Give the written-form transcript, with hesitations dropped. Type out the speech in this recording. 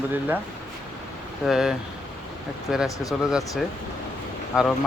আলহামদুলিল্লাহ। এক পেয়ার আজকে চলে যাচ্ছে। আরও।